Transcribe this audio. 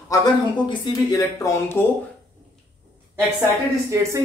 अगर हमको किसी भी इलेक्ट्रॉन को एक्साइटेड स्टेट से